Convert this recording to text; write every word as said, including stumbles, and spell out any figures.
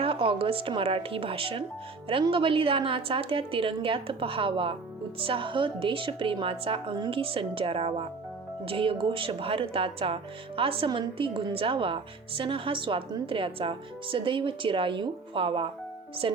August Marathi भाषण. रंग बलिदानाचा त्या तिरंग्यात पहावा, उत्साह देशप्रेमाचा अंगी संचारावा. जयघोष भारताचा आसमंती गुंजावा, सण हा स्वातंत्र्याचा सदैव चिरायू व्हावा. सण.